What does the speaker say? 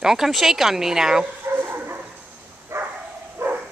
Don't come shake on me now.